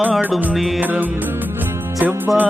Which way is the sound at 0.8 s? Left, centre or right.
Right.